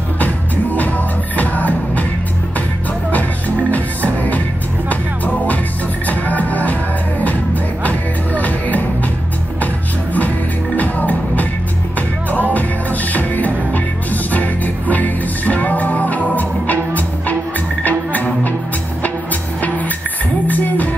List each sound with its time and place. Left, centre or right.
0.2 s music: left
3.1 s music: left
8.4 s music: left
10.8 s music: left
13.7 s music: left
20.4 s music: left